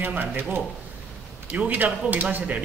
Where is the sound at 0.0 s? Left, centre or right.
Right.